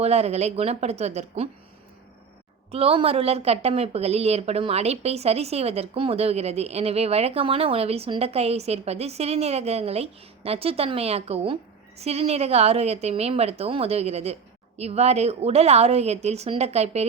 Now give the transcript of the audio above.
கோளாறுகளை குணப்படுத்துவதற்கும் glomerular கட்டமைப்புகளில் ஏற்படும் அடைப்பை சரி செய்வதற்கும் உதவுகிறது. எனவே வழக்கமான உணவில் சுண்டைக்காயை சேர்ப்பது சிறுநீரகங்களை நச்சுத்தன்மையாக்கவும் சிறுநீரக ஆரோக்கியத்தை மேம்படுத்தவும் உதவுகிறது. இவ்வாறு உடல் ஆரோக்கியத்தில் சுண்டைக்காய்.